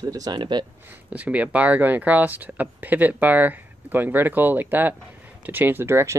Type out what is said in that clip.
The design a bit. There's going to be a bar going across, a pivot bar going vertical like that to change the direction.